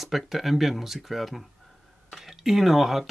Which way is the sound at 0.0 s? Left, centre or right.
Centre.